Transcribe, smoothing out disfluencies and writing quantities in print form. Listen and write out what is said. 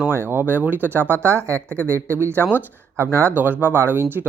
নয়, অব্যবহৃত চা পাতা 1 থেকে 1.5 টেবিল চামচ আপনারা 10 বা 12 ইঞ্চি।